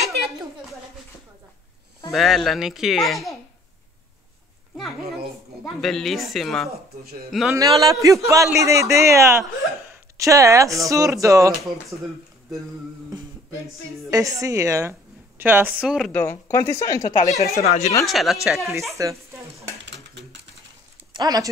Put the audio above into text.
Tu. Bella, Niki. No, non ho visto. Dai. Bellissima. Fatto, cioè, Non ne ho la più pallida idea. Cioè, è assurdo. È la forza del pensiero. Eh sì, eh. Cioè, è assurdo. Quanti sono in totale i personaggi? Non c'è la checklist. Ah, ma ci